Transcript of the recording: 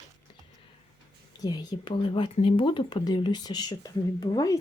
Я її поливати не буду, подивлюся, що там відбувається.